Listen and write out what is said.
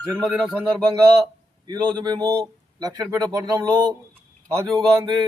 జన్మదినం సందర్భంగా ఈరోజు మేము లక్షెట్టిపేట పట్టణంలో రాజీవ్ గాంధీ.